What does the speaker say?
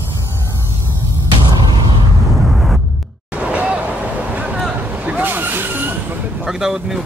Когда вот мы.